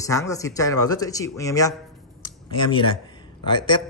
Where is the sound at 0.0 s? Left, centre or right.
Centre.